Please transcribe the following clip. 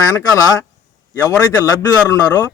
వెనకాల ఎవరైతే లబ్ధిదారులు ఉన్నారో.